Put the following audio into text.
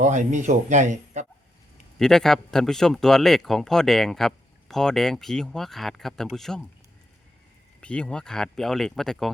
อให้มีโชคใหญ่ครับ นี่นะครับท่านผู้ชมตัวเลขของพ่อแดงครับพ่อแดงผีหัวขาดครับท่านผู้ชม ผีหัวขาดไปเอาเหล็กมาแต่กอง